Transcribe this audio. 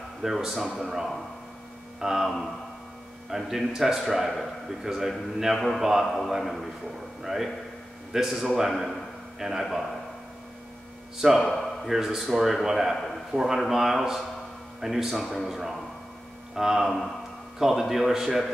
There was something wrong. I didn't test drive it because I've never bought a lemon before, right? This is a lemon and I bought it. So here's the story of what happened. 400 miles, I knew something was wrong. Called the dealership.